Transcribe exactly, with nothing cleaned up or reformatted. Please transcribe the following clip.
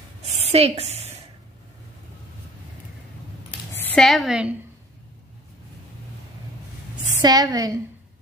Six, seven, seven.